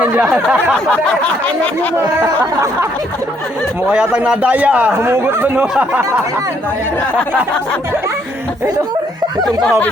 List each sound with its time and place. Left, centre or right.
0.0 s a sound: centre
3.8 s a man's voice: centre
4.9 s speech: right